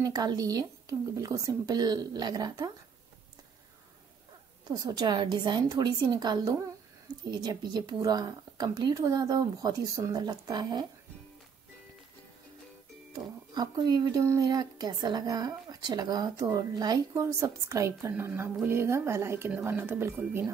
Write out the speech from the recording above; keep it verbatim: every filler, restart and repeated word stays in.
निकाल दी है क्योंकि बिल्कुल सिंपल लग रहा था, तो सोचा डिज़ाइन थोड़ी सी निकाल दूं। ये जब ये पूरा कंप्लीट हो जाता है बहुत ही सुंदर लगता है। तो आपको ये वीडियो मेरा कैसा लगा, अच्छा लगा तो लाइक और सब्सक्राइब करना ना भूलिएगा, बेल आइकन दबाना तो बिल्कुल भी ना।